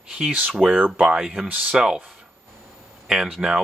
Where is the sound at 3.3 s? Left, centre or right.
Centre.